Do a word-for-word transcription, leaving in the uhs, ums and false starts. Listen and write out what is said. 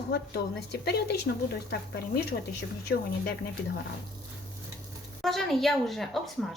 Готовності. Періодично буду ось так перемішувати, щоб нічого ніде не підгорало. Баклажани я вже обсмажила.